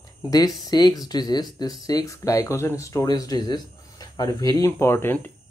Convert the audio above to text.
These six diseases, these six glycogen storage disease are very important.